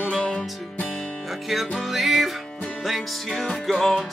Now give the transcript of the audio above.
On to. I can't believe the lengths you've gone.